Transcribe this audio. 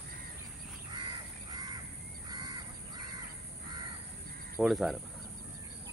പൊളി സാധനം.